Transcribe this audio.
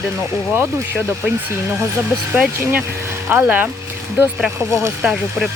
Угоду щодо пенсійного забезпечення, але до страхового стажу при